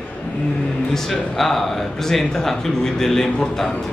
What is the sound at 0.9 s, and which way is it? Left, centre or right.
Speech, centre.